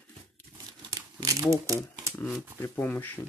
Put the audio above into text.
Сбоку при помощи.